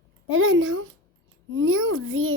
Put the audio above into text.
Bebe, no. Nil.